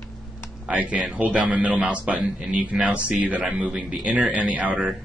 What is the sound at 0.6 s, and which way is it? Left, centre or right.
A man's voice, right.